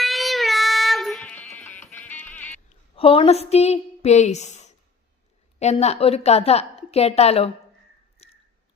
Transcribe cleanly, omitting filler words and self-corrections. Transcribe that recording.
Honesty pays എന്ന ഒരു കഥ കേട്ടാലോ?